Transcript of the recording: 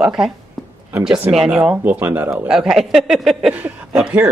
Okay. Just I'm guessing on that. manual. We'll find that out later. Okay. Up here,